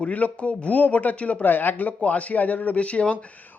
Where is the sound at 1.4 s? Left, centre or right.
Left.